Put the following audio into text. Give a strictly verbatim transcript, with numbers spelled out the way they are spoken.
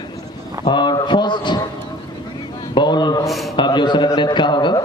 और first ball अब जो शरण का होगा।